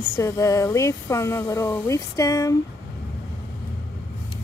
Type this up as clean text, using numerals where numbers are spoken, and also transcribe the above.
So the leaf on the little leaf stem.